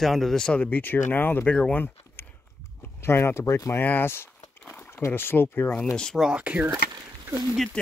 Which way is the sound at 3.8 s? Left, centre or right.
Left.